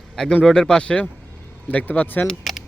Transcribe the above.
একদম রোডের পাশে দেখতে পাচ্ছেন।